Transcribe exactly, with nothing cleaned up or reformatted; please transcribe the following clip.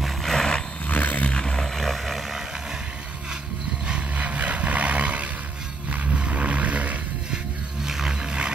(no speech)